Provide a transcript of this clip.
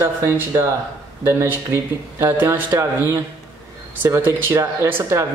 Da frente da Magic Clip, ela tem umas travinhas. Você vai ter que tirar essa travinha.